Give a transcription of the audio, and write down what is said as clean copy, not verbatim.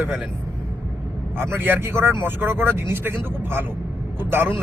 ফেলেন। আপনার ইয়ার্কি করার, মস্করা করার জিনিসটা কিন্তু খুব ভালো, খুব দারুণ।